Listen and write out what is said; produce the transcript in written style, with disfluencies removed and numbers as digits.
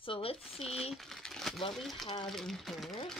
So let's see what we have in here.